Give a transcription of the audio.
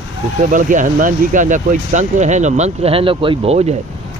उससे बढ़ के हनुमान जी का न कोई तंत्र है, न मंत्र है, न कोई भोज है।